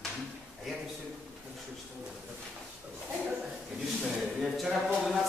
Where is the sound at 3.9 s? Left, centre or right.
Centre.